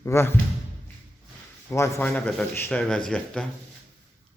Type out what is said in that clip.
Və Wi-Fi-nə qədər işlək vəziyyətdə.